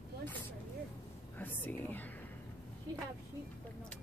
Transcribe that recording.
Let's see.